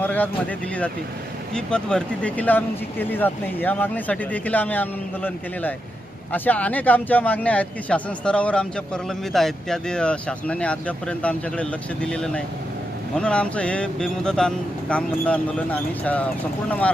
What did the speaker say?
वर्गामध्ये दिली जाते, ती पदभरती देखील आमची केली जात नाही. या मागणीसाठी देखील आम्ही आंदोलन केलेलं आहे. अशा अनेक आमच्या मागण्या आहेत की शासन स्तरावर आमच्या प्रलंबित आहेत, त्या शासनाने अद्यापर्यंत आमच्याकडे लक्ष दिलेलं नाही. म्हणून आमचं हे बेमुदत काम बंद आंदोलन आम्ही संपूर्ण महाराष्ट्र.